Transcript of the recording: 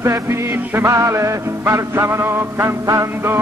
Se finisce male, marciavano cantando.